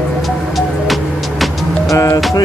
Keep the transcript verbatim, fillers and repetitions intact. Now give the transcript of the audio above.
Uh, three.